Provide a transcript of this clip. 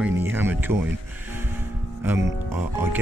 Hammered coin. I